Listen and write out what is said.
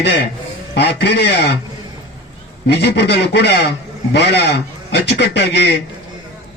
ಇದೆ. ಆ ಕ್ರೀಡೆಯ ವಿಜಯಪುರದಲ್ಲೂ ಕೂಡ ಬಹಳ ಅಚ್ಚುಕಟ್ಟಾಗಿ.